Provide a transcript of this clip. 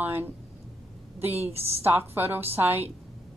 On the stock photo site.